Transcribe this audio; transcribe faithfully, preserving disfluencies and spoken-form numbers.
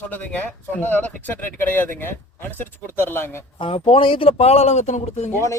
சொல்லுதுங்க. சொன்னதோட fixed rate கிடையாதுங்க, அனுசரிச்சு கொடுத்துர்லாங்க. ஆ, போன ஈத்துல பால் அளவு எத்தனை கொடுத்ததுங்க? போன.